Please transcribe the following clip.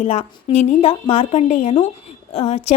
ನಿನ್ನಿಂದ ಮಾರ್ಕಂಡೇಯನು.